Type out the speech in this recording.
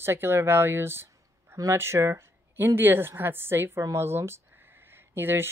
Secular values, I'm not sure. India is not safe for Muslims. Neither is